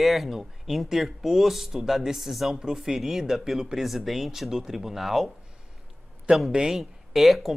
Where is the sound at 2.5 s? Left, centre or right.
Centre.